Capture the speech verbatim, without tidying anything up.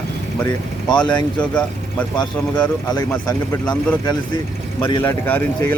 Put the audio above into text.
మరి పాల్ యాంగ్చోగా మరి పాస్టరమ్మ గారు, అలాగే మా సంఘ బిడ్డలందరూ కలిసి మరి ఇలాంటి కార్యం చేయగల.